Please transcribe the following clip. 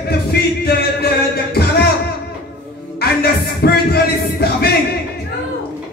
To feed the carnal and the spiritual is starving.